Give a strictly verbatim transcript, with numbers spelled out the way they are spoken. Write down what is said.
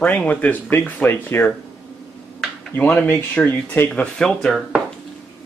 Spraying with this big flake here, you want to make sure you take the filter.